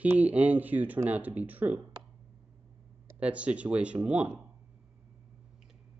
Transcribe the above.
P and Q turn out to be true. That's situation one.